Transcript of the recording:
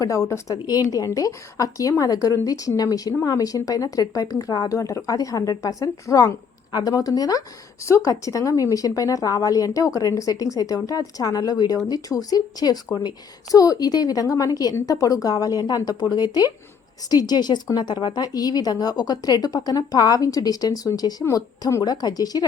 Doubt వస్తుంది. ఏంటి అంటే, అక్కియ మా దగ్గర ఉంది చిన్న మిషన్, మా మిషన్ పైన థ్రెడ్ పైపింగ్ రాదు అంటారు. అది 100% రాంగ్. అర్థమవుతుంది కదా? సో ఖచ్చితంగా మీ మిషన్ పైన రావాలి అంటే ఒక 2 సెట్టింగ్స్ అయితే ఉంటాయి. అది ఛానల్లో వీడియో ఉంది, చూసి చేసుకోండి. సో ఇదే విధంగా మనకి ఎంత పొడుగు కావాలి అంటే అంత పొడుగు అయితే స్టిచ్ చేసేసుకున్న తర్వాత ఈ విధంగా ఒక థ్రెడ్ పక్కన పావించు డిస్టెన్స్ ఉంచేసి మొత్తం కూడా కట్ చేసి.